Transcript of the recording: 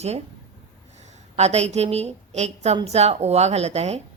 आता इथे मी 1 चमचा ओवा घालत आहे.